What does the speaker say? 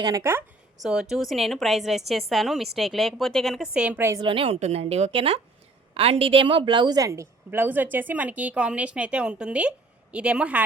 కనుక సో చూసి నేను ప్రైస్ లెస్ చేస్తాను. మిస్టేక్ లేకపోతే కనుక సేమ్ ప్రైస్లోనే ఉంటుందండి, ఓకేనా? అండ్ ఇదేమో బ్లౌజ్ అండి. బ్లౌజ్ వచ్చేసి మనకి ఈ కాంబినేషన్ అయితే ఉంటుంది. ఇదేమో.